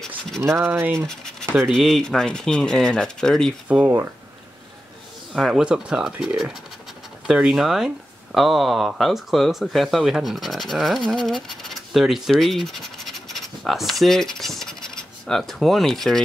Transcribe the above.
9, 38, 19, and a 34. All right, what's up top here? 39? Oh, that was close. Okay, I thought we hadn't that. All right, all right. 33, a 6, a 23.